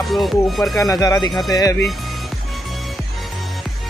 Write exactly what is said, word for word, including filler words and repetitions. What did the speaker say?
आप लोगों को ऊपर का नज़ारा दिखाते हैं अभी।